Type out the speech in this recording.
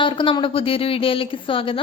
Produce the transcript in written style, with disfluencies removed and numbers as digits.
എല്ലാവർക്കും നമ്മുടെ പുതിയൊരു വീഡിയോയിലേക്ക് സ്വാഗതം.